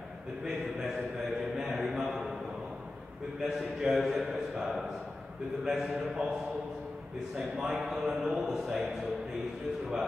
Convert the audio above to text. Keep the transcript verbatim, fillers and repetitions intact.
that with the Blessed Virgin Mary, Mother of God, with Blessed Joseph, her spouse, with the blessed apostles, with Saint Michael and all the saints who have pleased you throughout.